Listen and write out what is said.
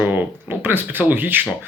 Ну, в принципі, це логічно.